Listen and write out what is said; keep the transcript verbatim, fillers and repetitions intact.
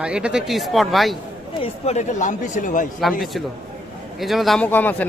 এটা তো একটি স্পট ভাই। স্পট, এটা লাম্পি ছিল ভাই। লাম্পি ছিল, এই জন্য দামও কম আছে।